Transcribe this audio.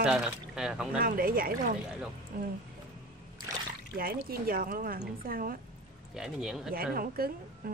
Sơ hả? Hay là không đánh? Không, để dãy luôn. Để dãy luôn. Ừ. Dãy nó chiên giòn luôn à, không sao á. Dãy nó nhuyễn ít dãy nó không có cứng. Ừ.